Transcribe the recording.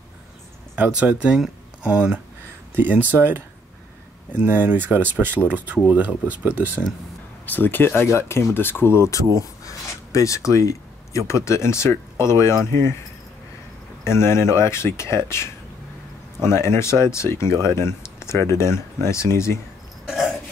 Outside thing on the inside, and then we've got a special little tool to help us put this in. So the kit I got came with this cool little tool. Basically, you'll put the insert all the way on here, and then it'll actually catch on that inner side, so you can go ahead and thread it in nice and easy.